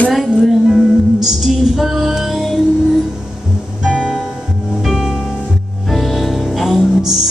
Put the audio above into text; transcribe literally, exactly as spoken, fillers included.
Fragrance divine and.